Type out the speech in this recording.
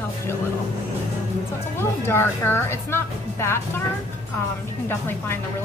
Help you a little. So it's a little darker. It's not that dark. You can definitely find a really